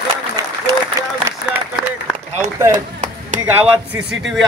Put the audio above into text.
नको त्या विषयाकडे धावतायत की गावात CCTV.